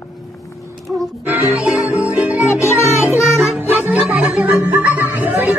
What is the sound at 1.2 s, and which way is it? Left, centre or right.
Music, right.